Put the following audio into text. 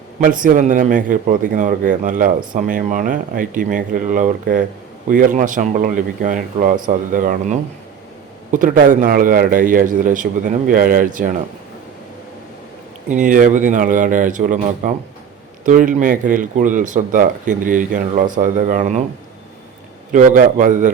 മത്സ്യബന്ധന മേഖലയിൽ പ്രവർത്തിക്കുന്നവർക്ക് നല്ല സമയമാണ്. IT മേഖലയിലുള്ളവർക്ക് ഉയർന്ന ശമ്പളം ലഭിക്കുവാനായിട്ടുള്ള സാധ്യത കാണുന്നു. ഉത്രട്ടാതി നാളുകാരുടെ ഈ ആഴ്ചയിലെ ശുഭദിനം വ്യാഴാഴ്ചയാണ്. ഇനി രേവതി നാളുകാരുടെ ആഴ്ചഫലം നോക്കാം. തൊഴിൽ മേഖലയിൽ കൂടുതൽ ശ്രദ്ധ കേന്ദ്രീകരിക്കാനുള്ള സാധ്യത കാണുന്നു. രോഗബാധിതരുടെ